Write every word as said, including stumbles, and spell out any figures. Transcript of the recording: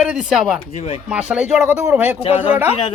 দিচ্ছে আবার। জি ভাই। মার্শাল, এই জোড়া কত বড় ভাই কোকা জোড়াটা?